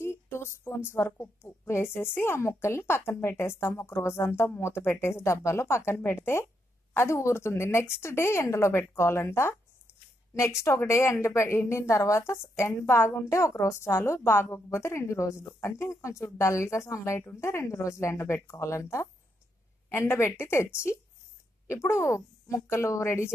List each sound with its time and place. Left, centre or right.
0.0 s a woman's voice: left
10.6 s a woman's voice: left